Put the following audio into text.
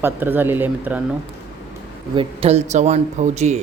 पात्र झालेले आहे मित्रांनो. विठ्ठल चव्हाण फौजी.